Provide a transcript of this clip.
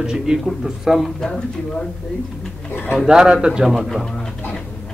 چې equal to sum او دا راته جمع کړه.